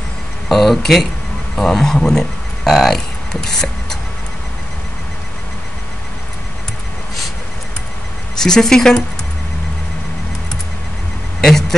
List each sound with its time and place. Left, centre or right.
0.5 s speech: centre
3.4 s a sound: centre
8.4 s speech: centre